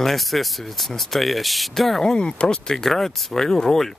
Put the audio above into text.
Эсэсовец настоящий. Да, он просто играет свою роль.